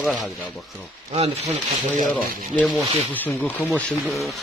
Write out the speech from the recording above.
غير هكذا برك. ندخل. هيا روح les motifs، واش نقول لكم واش.